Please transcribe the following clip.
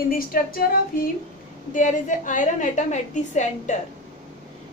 In the structure of heme, there is an iron atom at the center.